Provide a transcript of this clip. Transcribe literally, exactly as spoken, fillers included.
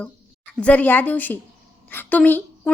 जर या दिवशी तुम्ही.